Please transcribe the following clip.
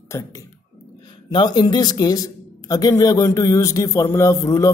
30. Now in this case, again we are going to use the formula of rule of